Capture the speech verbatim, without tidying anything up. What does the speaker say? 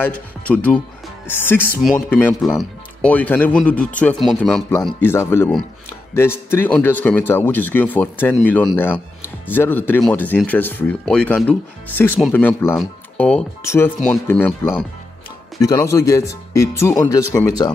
To do six month payment plan, or you can even do twelve month payment plan is available. There's three hundred square meter which is going for ten million naira. zero to three months is interest free, or you can do six month payment plan or twelve month payment plan. You can also get a two hundred square meter.